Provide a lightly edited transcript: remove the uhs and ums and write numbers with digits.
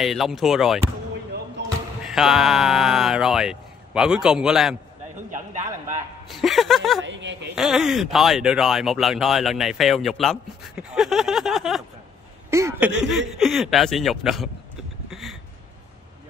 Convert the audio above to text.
Long thua rồi. À, rồi quả cuối cùng của Lam. Đây hướng dẫn đá lần ba. Thôi được rồi, một lần thôi, lần này fail nhục lắm. Đá sĩ nhục đâu.